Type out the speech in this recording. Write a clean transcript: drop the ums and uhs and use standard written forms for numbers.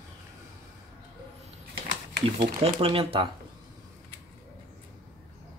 E vou complementar.